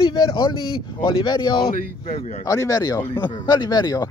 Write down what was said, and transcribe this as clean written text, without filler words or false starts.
Oliverio. Oliverio. Oliverio. Oliverio.